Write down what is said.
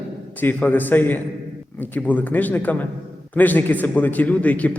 Ці фарисеї, які були книжниками. Книжники — це були ті люди, які